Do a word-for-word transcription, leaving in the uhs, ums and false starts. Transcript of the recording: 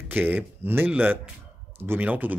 Perché nel duemilaotto.